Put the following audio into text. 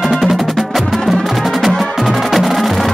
(no speech)